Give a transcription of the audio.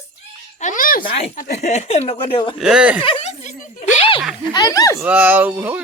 नाही, नको देऊ. ए. वाव.